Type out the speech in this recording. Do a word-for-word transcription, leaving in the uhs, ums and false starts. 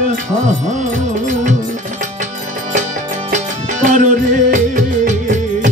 কারণে।